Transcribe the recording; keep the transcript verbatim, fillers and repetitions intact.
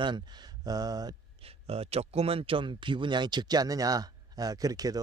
어, 어, 조금은 좀 비분양이 적지 않느냐, 아, 그렇게도.